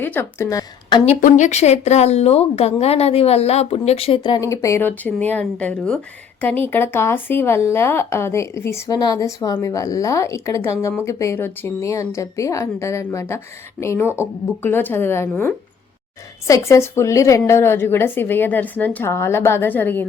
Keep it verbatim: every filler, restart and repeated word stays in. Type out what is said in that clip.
చెప్తున్నారు. అన్ని పుణ్యక్షేత్రాల్లో గంగా నది వల్ల ఆ పుణ్యక్షేత్రానికి పేరు వచ్చింది అంటారు. కానీ ఇక్కడ కాశీ వల్ల, అదే విశ్వనాథ స్వామి వల్ల ఇక్కడ గంగమ్మకి పేరు వచ్చింది అని చెప్పి అంటారనమాట. నేను ఒక బుక్లో చదివాను. సక్సెస్ఫుల్లీ రెండో రోజు కూడా శివయ్య దర్శనం చాలా బాగా జరిగింది.